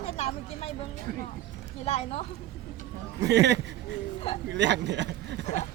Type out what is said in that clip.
เฮ็ดหน้าเมื่อกี้ไม่เบิ่งเนาะกี่ลายเนาะ เรียกเนี่ย